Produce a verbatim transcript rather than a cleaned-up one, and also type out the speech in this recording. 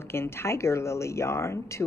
In Tiger Lily yarn to